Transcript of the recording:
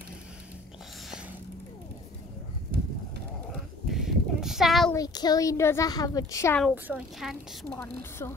And sadly, Killian doesn't have a channel, so I can't sponsor.